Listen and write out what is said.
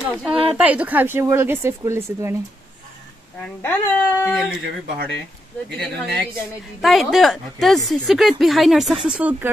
Tai etu khai piche world ke save kuri lise etu karne. Tai, the secret behind her successful.